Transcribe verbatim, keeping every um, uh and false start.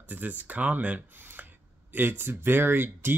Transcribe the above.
This comment, it's very deep.